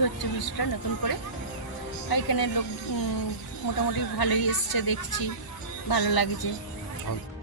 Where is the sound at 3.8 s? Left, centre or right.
Left.